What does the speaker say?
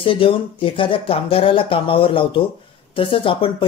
देऊन एखाद्या कामगाराला कामावर लावतो, तसंच आपण.